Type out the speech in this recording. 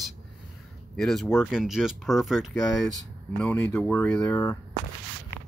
It is working just perfect, guys. No need to worry there.